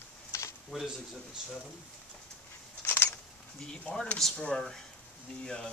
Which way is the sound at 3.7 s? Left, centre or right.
Centre.